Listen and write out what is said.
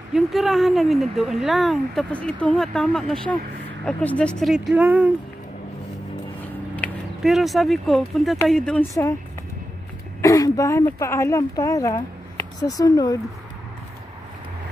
Yung tirahan namin na doon lang. Tapos ito nga, tama nga siya. Across the street lang. Pero sabi ko, punta tayo doon sa bahay magpaalam para sa sunod.